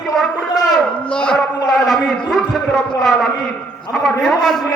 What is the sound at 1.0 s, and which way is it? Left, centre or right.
Speech, centre.